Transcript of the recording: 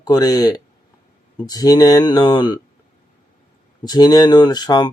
করে ঝিনে নুন।